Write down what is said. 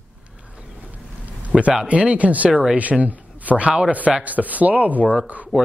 without any consideration for how it affects the flow of work or